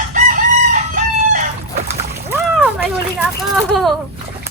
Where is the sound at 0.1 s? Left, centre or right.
Right.